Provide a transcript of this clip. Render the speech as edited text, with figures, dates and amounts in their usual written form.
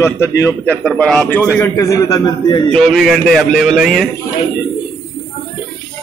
74075 पर आप 24 घंटे सुविधा मिलती है जी। 24 घंटे अवेलेबल है ये।